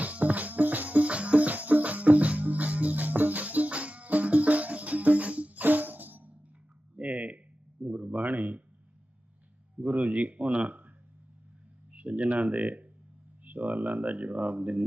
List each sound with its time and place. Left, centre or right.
0.0 s music: right
6.9 s a sound: right
9.8 s speech: right
11.9 s speech: right